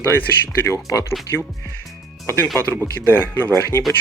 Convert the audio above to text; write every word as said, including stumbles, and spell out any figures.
Складається з чотирьох патрубків. Один патрубок іде на верхній бачок.